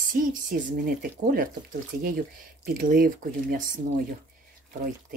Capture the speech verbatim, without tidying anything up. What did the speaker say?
Всі-всі змінити колір, тобто цією підливкою м'ясною пройти.